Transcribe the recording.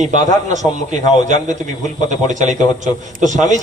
বাধার না সম্মুখীন হও, জানবে তুমি ভুল পথে পরিচালিত হচ্ছ। তো স্বামী।